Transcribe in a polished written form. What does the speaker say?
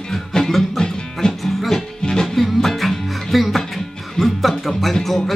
Ven pa' acá, pa'l corral, ven pa' acá, ven pa' acá, ven pa' acá, pa'l corral.